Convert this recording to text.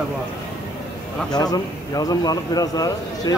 Bu. Yazın balık biraz daha şey.